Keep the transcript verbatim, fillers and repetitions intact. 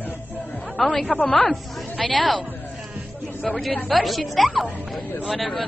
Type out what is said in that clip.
Only a couple months. I know. But we're doing the photo shoots now. I want everyone.